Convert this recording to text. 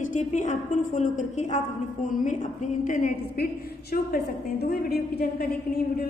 Step में आपको follow करके आप अपने फ़ोन में अपनी internet speed show कर सकते हैं। तो वीडियो की जानकारी के लिए वीडियो।